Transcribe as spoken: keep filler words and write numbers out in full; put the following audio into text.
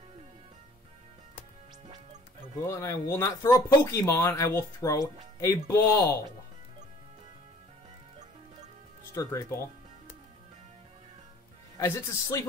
I will, and I will not throw a Pokemon. I will throw a ball. Stir Great Ball. As it's asleep.